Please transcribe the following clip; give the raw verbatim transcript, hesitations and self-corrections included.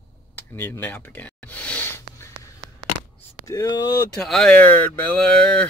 I need a nap again. Still tired, Miller.